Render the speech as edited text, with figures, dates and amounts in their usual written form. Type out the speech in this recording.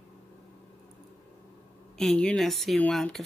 And you're not seeing why I'm confused.